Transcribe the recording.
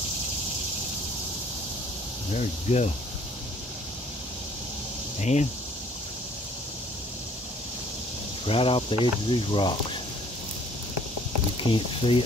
There you go. And it's right off the edge of these rocks. You can't see it.